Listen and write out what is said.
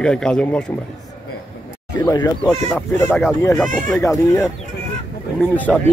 Chegar em casa eu mostro mais. Aqui, mas já tô aqui na feira da galinha, já comprei galinha. O menino sabia.